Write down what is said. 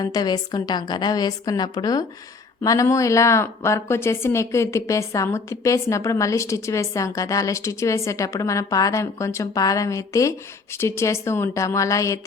అంతా వేసుకుంటాం కదా. వేసుకున్నప్పుడు మనము ఇలా వర్క్ వచ్చేసి నెక్ తిప్పేస్తాము. తిప్పేసినప్పుడు మళ్ళీ స్టిచ్ వేస్తాం కదా. అలా స్టిచ్ వేసేటప్పుడు మనం పాదం కొంచెం పాదం ఎత్తి స్టిచ్ చేస్తూ ఉంటాము. అలా ఎత్తి.